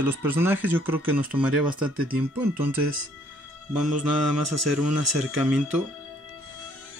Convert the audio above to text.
Los personajes yo creo que nos tomaría bastante tiempo, entonces vamos nada más a hacer un acercamiento.